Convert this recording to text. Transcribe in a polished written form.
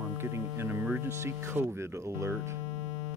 I'm getting an emergency COVID alert.